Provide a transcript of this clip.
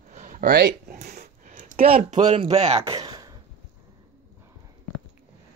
Alright? Gotta put him back.